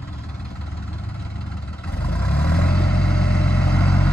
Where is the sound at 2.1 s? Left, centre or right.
Centre.